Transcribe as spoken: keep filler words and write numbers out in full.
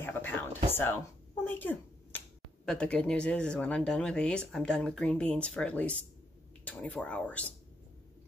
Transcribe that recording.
Have a pound, so we'll make do. But the good news is, is when I'm done with these, I'm done with green beans for at least twenty-four hours.